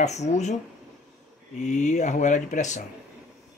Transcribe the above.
Parafuso e arruela de pressão.